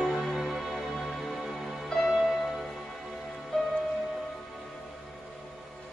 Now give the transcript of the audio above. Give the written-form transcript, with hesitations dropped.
(no speech)